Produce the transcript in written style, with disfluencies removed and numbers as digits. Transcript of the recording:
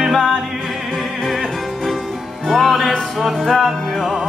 만을 원했었다면.